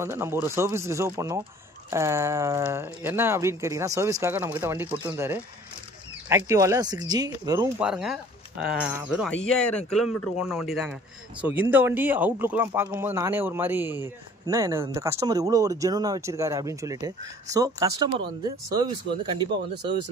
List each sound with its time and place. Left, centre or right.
0.0 s speech: centre
9.8 s speech: left
10.6 s a man's voice: centre